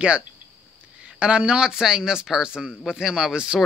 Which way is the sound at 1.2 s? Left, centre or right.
Right.